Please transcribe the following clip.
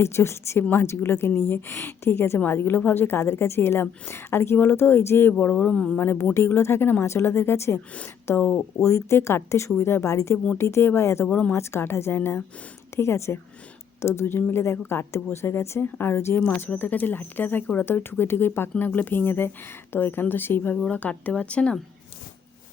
চলছে মাছগুলোকে নিয়ে, ঠিক আছে। মাছগুলো ভাবছে কাদের কাছে এলাম। আর কি বলো তো, এই যে বড় বড় মানে বঁটিগুলো থাকে না মাছওয়ালাদের কাছে, তো ওদিক দিয়ে কাটতে সুবিধা হয়, বাড়িতে বঁটিতে বা এত বড় মাছ কাটা যায় না, ঠিক আছে। তো দুজন মিলে দেখো কাটতে বসে গেছে। আর যে মাছওয়ালাদের কাছে লাঠিটা থাকে, ওরা তো ওই ঠুকে ঠুকে ওই পাখনাগুলো ভেঙে দেয়, তো এখানে তো সেইভাবে ওরা কাটতে পারছে না।